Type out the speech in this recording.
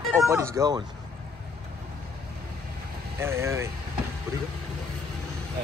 Oh, buddy's going. Hey, hey, hey. Where'd he go?